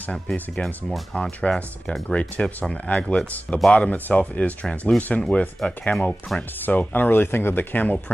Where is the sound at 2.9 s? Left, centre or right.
Centre.